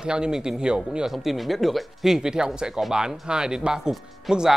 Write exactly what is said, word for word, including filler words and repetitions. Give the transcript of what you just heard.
Theo như mình tìm hiểu cũng như là thông tin mình biết được ấy, thì Viettel cũng sẽ có bán hai đến ba cục, mức giá.